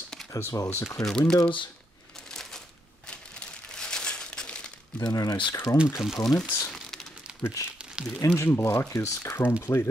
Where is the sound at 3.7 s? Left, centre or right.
Centre.